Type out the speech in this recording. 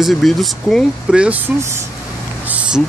Exibidos com preços super.